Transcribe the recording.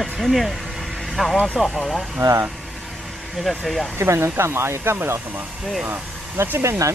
前面厂房造好了，那个谁呀？这边能干嘛？也干不了什么。对。那这边南。